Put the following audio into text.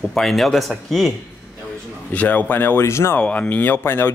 O painel dessa aqui é original. Já é o painel original. A minha é o painel.